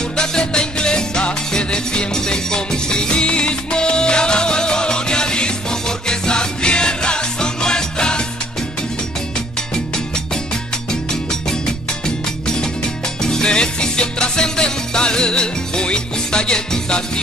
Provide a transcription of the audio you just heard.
Atleta inglesa que defienden con cinismo. Y abajo el colonialismo, porque esas tierras son nuestras. Decisión trascendental, muy justa y equitativa.